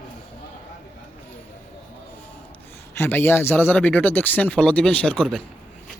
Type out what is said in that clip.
হ্যাঁ ভাইয়া, যারা যারা ভিডিওটা দেখছেন ফলো দিবেন, শেয়ার করবেন।